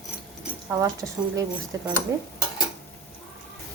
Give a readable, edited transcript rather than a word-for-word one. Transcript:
আওয়াজটা শুনলেই বুঝতে পারবে।